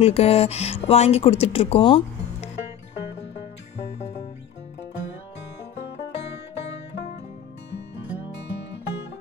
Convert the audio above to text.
உங்களுக்கு வாங்கி கொடுத்துட்ருக்கோம்.